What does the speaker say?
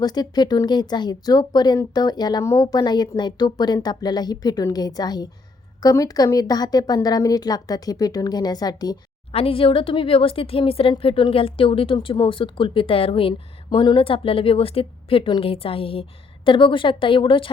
व्यवस्थित फेटून घ्यायचं आहे. जोपर्यंत याला मऊपणा येत नाही तोपर्यंत आपल्याला ही फेटून घ्यायचं आहे. कमीत कमी 10 ते 15 मिनिट लागतात हे फेटून घेण्यासाठी. आणि जेवढं तुम्ही व्यवस्थित हे मिश्रण फेटून घ्याल तेवढी तुमची मऊसूत कुल्फी तयार होईल. म्हणूनच आपल्याला व्यवस्थित फेटून घ्यायचं आहे हे. तर बघू शकता एवढं छान.